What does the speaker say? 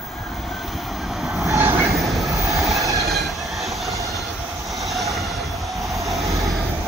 (no speech)